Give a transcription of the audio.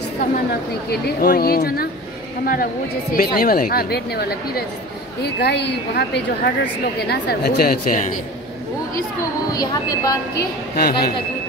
सामान रखने के लिए। और ये जो ना हमारा वो जैसे बैठने वाला है? हाँ, बैठने वाला पीरा। ये गाय वहाँ पे जो हर्डर्स लोग है ना सर, वो यूज करते हैं। वो इसको वो यहाँ पे बांध के गाय का दूध।